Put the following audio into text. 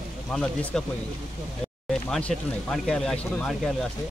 మమ్మల్ని తీసుకుపోయి మామిడి చెట్లు ఉన్నాయి, మామిడికాయలు కాసి మామిడికాయలు కాస్తే.